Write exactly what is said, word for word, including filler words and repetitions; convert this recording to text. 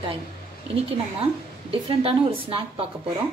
Time. இன்னைக்கு நம்ம டிஃப்ரெண்ட்டான ஒரு ஸ்நாக் பார்க்க போகிறோம்.